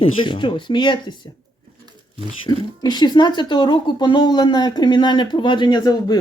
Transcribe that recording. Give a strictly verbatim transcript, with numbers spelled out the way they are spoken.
Нічого. Ви що, смієтеся? Нічого. Із шістнадцятого року поновлене кримінальне провадження за вбивство.